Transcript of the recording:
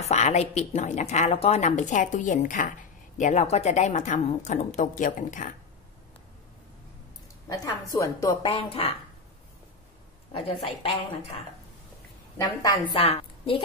ฝาอะไรปิดหน่อยนะคะแล้วก็นำไปแช่ตู้เย็นค่ะเดี๋ยวเราก็จะได้มาทำขนมโตเกียวกันค่ะ มาทำส่วนตัวแป้งค่ะ เราจะใส่แป้งนะคะ น้ำตาลทรายนี่